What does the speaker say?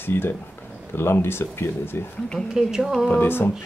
See that the lump disappeared, you see. Okay, Joe. But there's some.